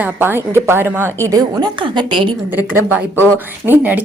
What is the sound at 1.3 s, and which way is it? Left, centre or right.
Speech, right.